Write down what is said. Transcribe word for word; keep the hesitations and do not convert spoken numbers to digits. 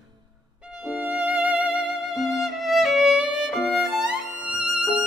(no speech)